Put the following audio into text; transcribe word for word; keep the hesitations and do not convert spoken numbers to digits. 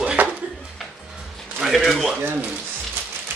Alright, hit me with one. Gummies.